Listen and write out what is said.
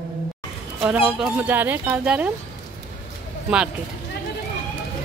और हम जा रहे हैं, कहाँ जा रहे हैं हम? मार्केट।